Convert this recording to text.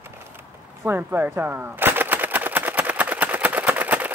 Slam fire time.